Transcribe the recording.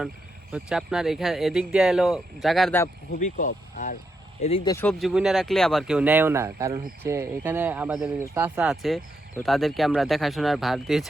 হচ্ছে আপনার এখানে এদিক দিয়ে এলো জায়গার দাম খুবই কম, আর এদিক দিয়ে সবজি বুনে রাখলে আবার কেউ নেয়ও না। কারণ হচ্ছে এখানে আমাদের চাচা আছে, তো তাদেরকে আমরা দেখাশোনার ভার দিয়ে।